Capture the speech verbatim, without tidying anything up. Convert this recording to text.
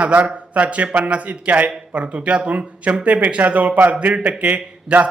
हजार सातशे पन्नास इतके आहे, परंतु त्यातून क्षमतेपेक्षा जवळपास दीड टक्के जास्त.